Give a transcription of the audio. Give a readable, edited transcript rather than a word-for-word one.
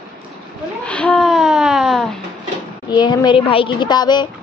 हाँ, ये है मेरे भाई की किताबें।